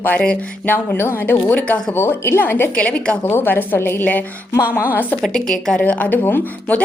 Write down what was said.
பாரு, நான் ஒன்றும் அந்த ஊருக்காகவோ இல்லை அந்த கிழவிக்காகவோ வர சொல்ல இல்லை. மாமா ஆசைப்பட்டு கேட்காரு. அதுவும் முதல்.